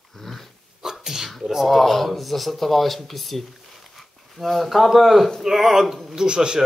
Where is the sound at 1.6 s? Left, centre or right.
Centre.